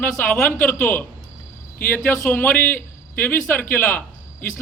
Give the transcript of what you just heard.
आवाहन करतो की येत्या सोमवारी 23 तारखेला.